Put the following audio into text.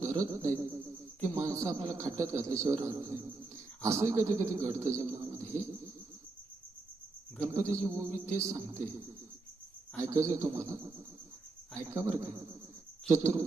धरत नाहीत, ती माणसं आपल्याला खड्ड्यात घातल्याशिवाय राहत नाही. असंही कधी कधी घडतं जीवनामध्ये. गणपतीची ओवी तेच सांगते. ऐकायचं तुम्हाला? ऐका बरं का. चतुर.